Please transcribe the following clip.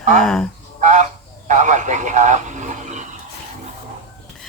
ค่ะ ครับครับสวัสดีครับ